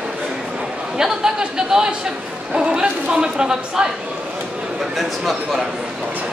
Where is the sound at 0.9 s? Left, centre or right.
Centre.